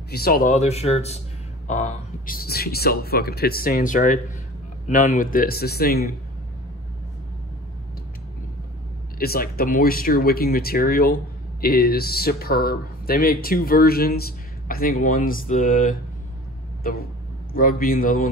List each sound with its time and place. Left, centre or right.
0.1 s speech: left
9.2 s speech: left
17.5 s speech: left